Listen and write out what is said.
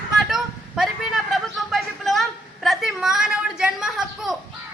పాటు పరిపీడన ప్రభుత్వంపై విప్లవం ప్రతి మానవుడి జన్మ హక్కు.